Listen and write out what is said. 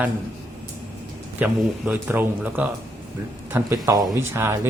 าน จมูกโดยตรง แล้วก็ ท่านไปต่อวิชาเ